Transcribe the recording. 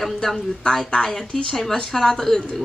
ดำๆอยู่ใต้ตาอย่างที่ใช้มัสคาร่าตัวอื่น